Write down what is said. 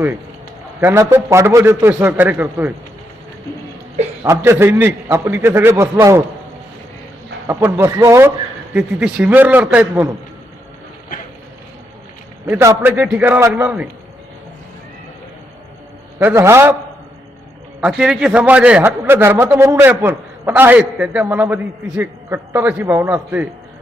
त्यांना तो पाठबळ देतोय, सहकार्य करतोय. आमचे सैनिक, आपण इथे सगळे बसलो आहोत, आपण बसलो आहोत ते तिथे सीमेवर लढतायत म्हणून, नाही तर आपल्या काही ठिकाणा लागणार नाही. कारण हा अतिरेकी समाज आहे, हा कुठल्या धर्माचा म्हणू नये आपण, पण आहेत त्यांच्या मनामध्ये अतिशय कट्टर अशी भावना असते.